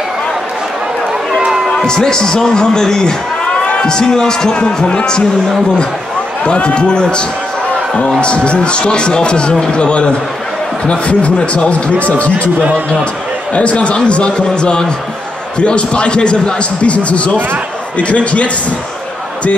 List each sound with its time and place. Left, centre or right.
2.0 s a man's voice: left
3.5 s a man's voice: left
6.4 s speech: left
8.5 s speech: left